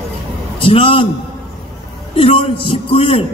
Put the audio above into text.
지난 1월 19일.